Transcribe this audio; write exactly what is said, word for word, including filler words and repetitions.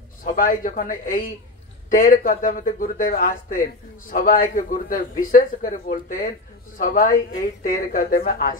সবাই যখন এই টের কদমতে গুরুদেব আসতেন, সবাইকে গুরুদেব বিশেষ করে বলতেন, সবাই এই টের কদমে।